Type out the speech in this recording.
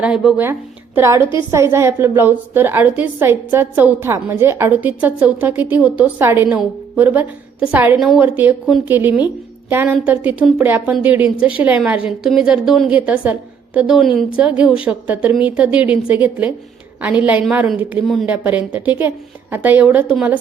आहे बघूया. तर 38 साईज आहे आपलं ब्लाऊज. तर 38 साईजचा चौथा म्हणजे 38चा चौथा किती होतो? 9.5, बरोबर. तर 9.5 वरती एक खून केली मी. त्यानंतर तिथून पुढे आपण 1.5 इंच शिलाई मार्जिन, तुम्ही जर 2 घेत असाल तर 2 इंच घेऊ शकता. तर मी इथं 1.5 इंच घेतले आणि लाईन मारून घेतली मुंड्यापर्यंत. ठीक आहे. आता एवढं तुम्हाला.